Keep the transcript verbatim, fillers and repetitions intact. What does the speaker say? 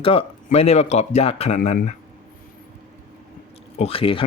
ก็ไม่ได้ประกอบยากขนาดนั้นนะ โอเค